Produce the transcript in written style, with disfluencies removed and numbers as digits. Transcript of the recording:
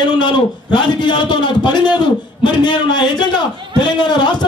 నేనున్నాను, రాజకీయాలతో నాకు పని లేదు. మరి నేను నా ఎజెండా తెలంగాణ రాష్ట్ర.